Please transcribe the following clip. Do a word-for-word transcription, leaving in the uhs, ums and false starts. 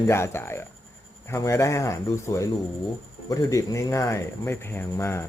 ญญาจ่ายอะ ทำไงได้ให้อาหารดูสวยหรู วัตถุดิบง่ายๆ ไม่แพงมาก